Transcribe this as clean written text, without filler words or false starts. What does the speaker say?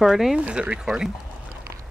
Recording? Is it recording?